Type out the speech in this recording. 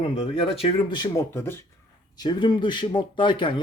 Durumdadır ya da çevrim dışı moddadır. Çevrim dışı moddayken.